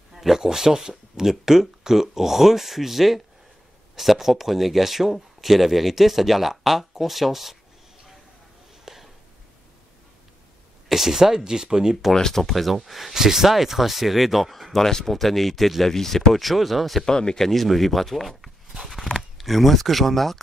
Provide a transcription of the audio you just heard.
La conscience ne peut que refuser sa propre négation, qui est la vérité, c'est-à-dire la a-conscience. Et c'est ça être disponible pour l'instant présent. C'est ça être inséré dans la spontanéité de la vie. C'est pas autre chose, hein, c'est pas un mécanisme vibratoire. Et moi, ce que je remarque,